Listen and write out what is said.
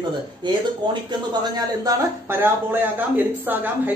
ഏത് കോണിക് എന്ന് പറഞ്ഞാൽ എന്താണ്? പരാബോളയാകാം, എലിപ്സ് ആകാം,